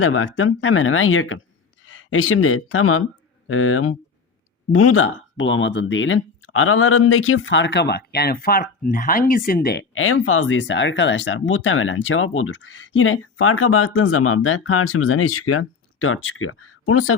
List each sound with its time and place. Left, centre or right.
0.0 s speech: left